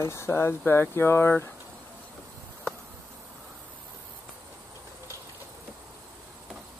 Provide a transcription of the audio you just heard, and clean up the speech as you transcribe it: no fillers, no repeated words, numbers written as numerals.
Nice size backyard.